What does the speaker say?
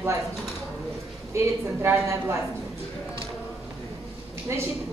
Властью. Перед центральной властью. Значит,